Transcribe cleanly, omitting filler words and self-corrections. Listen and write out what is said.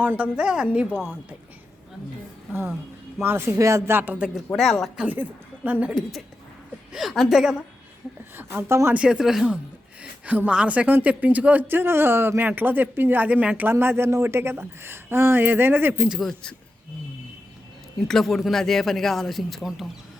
బాగుంటుంది, అన్నీ బాగుంటాయి. మానసిక వ్యాధి డాక్టర్ దగ్గర కూడా వెళ్ళక్కర్లేదు నన్ను అడిగితే, అంతే కదా. అంతా మన చేతిలోనే ఉంది. మానసికం తెప్పించుకోవచ్చు, మెంటలో అదే మెంటల్ అన్నా అదన్నా ఒకటే కదా, ఏదైనా తెప్పించుకోవచ్చు. ఇంట్లో పడుకుని అదే పనిగా ఆలోచించుకుంటాం.